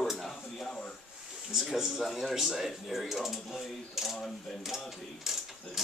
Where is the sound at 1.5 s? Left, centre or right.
Centre.